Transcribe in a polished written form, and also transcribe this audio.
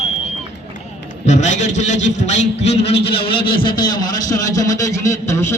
रायगड जिल्ह्याची flying queen म्हणून जिला ओळखलं जातं या महाराष्ट्र राज्यामध्ये, जिने दहशत.